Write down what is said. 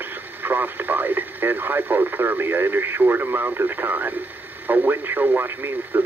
frostbite, and hypothermia in a short amount of time. A windchill watch means the